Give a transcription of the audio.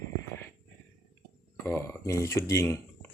ก็มีชุดยิง